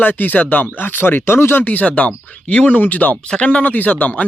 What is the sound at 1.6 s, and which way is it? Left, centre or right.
Speech, left.